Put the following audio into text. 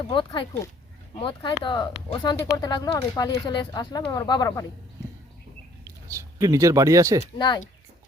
মদ খাই, খুব মদ খাই, তো অশান্তি করতে লাগলো। আমি পালিয়ে চলে আসলাম আমার বাবার বাড়ি। কি নিজের বাড়ি আছে? নাই।